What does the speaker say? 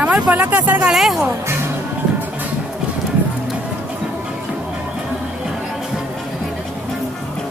Amor, ponla que salga lejos.